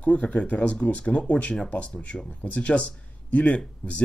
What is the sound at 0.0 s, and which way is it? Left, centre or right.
Speech, left.